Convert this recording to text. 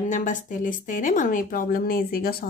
Numbers తెలిస్తేనే మనం ఈ ప్రాబ్లమ్ని ఈజీగా సాల్వ్.